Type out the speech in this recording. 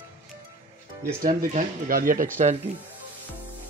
ये स्टैम्प दिखाएं Regalia textile की।